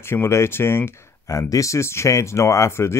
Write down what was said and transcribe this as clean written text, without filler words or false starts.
Accumulating, and this is changed now after this.